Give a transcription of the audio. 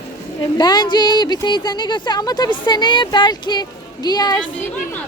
Bence iyi, bir teyzene göster ama tabii seneye belki giyersin.